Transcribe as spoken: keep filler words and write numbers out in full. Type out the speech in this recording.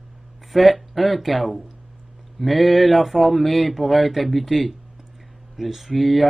Fait un chaos, mais l'a formé pour être habité. Je suis.